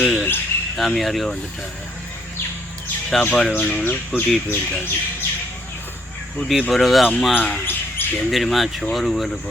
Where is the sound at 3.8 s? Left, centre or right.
Left.